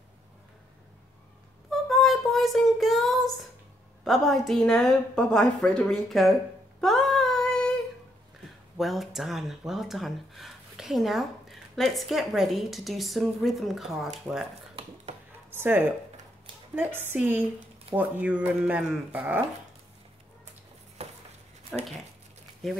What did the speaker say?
Bye-bye, boys and girls. Bye-bye, Dino. Bye-bye, Frederico. Bye. Well done, well done. Okay, now let's get ready to do some rhythm card work. So let's see what you remember. Okay, here we